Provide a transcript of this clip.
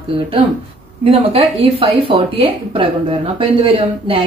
കിട്ടും. ഇനി നമുക്ക് ഈ 540 ഇപ്പുറം കൊണ്ടുവരണം. അപ്പൊ എന്ത് വരും?